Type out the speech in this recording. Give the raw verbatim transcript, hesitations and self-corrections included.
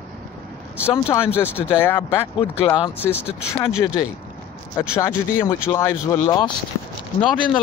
Sometimes, as today, our backward glance is to tragedy, a tragedy in which lives were lost, not in the